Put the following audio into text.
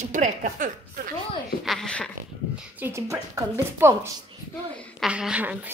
Брека. Стой. Ага. Смотрите, Брэк, он беспомощный. Стой. Ага.